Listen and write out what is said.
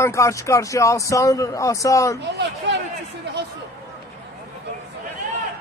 Karşı karşıya Hasan. Hasan. Allah kahretsin seni Hasan.